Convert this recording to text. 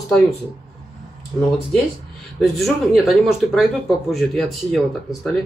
Остаются. Но вот здесь, то есть дежурным, нет, они, может, и пройдут попозже, я отсидела так на столе.